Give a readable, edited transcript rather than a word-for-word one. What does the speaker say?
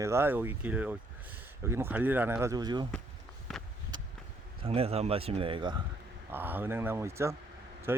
얘가 여기 길, 여기는 관리를 안 해가지고 지금 장례산 밭입니다. 얘가. 아, 은행나무 있죠? 저희.